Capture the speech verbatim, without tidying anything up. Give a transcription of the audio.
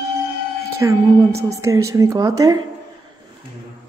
I can't move. I'm so scared. Should we go out there? Yeah.